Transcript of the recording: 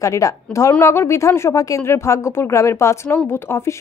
ধর্মনগর বিধানসভা কেন্দ্রের ভাগ্যপুর গ্রামের 5 নং বুথ অফিসে।